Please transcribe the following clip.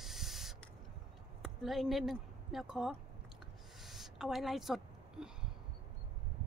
เหลืออีกนิดนึงเดี๋ยวขอ เอาไว้ไลฟ์สด